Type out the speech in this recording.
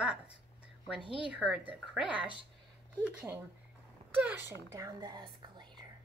When he heard the crash, he came dashing down the escalator.